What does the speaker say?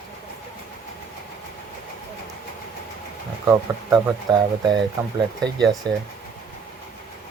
કવ ફટતા ફટતા બધા કમ્પ્લીટ થઈ ગયા છે.